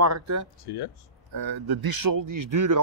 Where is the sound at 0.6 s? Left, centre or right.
Left.